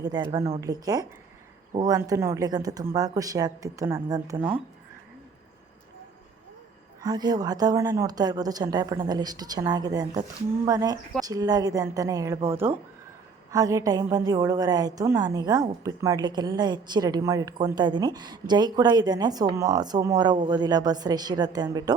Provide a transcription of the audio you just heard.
ಇದೆ ಅಲ್ವಾ ನೋಡಲಿಕ್ಕೆ. ಹೂವಂತೂ ನೋಡ್ಲಿಕ್ಕಂತೂ ತುಂಬ ಖುಷಿ ಆಗ್ತಿತ್ತು ನನಗಂತೂ. ಹಾಗೆ ವಾತಾವರಣ ನೋಡ್ತಾ ಇರ್ಬೋದು ಚನ್ನರಾಯಪಟ್ಟಣದಲ್ಲಿ ಎಷ್ಟು ಚೆನ್ನಾಗಿದೆ ಅಂತ, ತುಂಬಾ ಚಿಲ್ಲಾಗಿದೆ ಅಂತಲೇ ಹೇಳ್ಬೋದು. ಹಾಗೆ ಟೈಮ್ ಬಂದು 7:30 ಆಯಿತು. ನಾನೀಗ ಉಪ್ಪಿಟ್ಟು ಮಾಡಲಿಕ್ಕೆಲ್ಲ ಹೆಚ್ಚಿ ರೆಡಿ ಮಾಡಿ ಇಟ್ಕೊತಾ ಇದ್ದೀನಿ. ಜೈ ಕೂಡ ಇದ್ದಾನೆ, ಸೋಮವಾರ ಹೋಗೋದಿಲ್ಲ, ಬಸ್ ರಶ್ ಇರುತ್ತೆ ಅಂದ್ಬಿಟ್ಟು.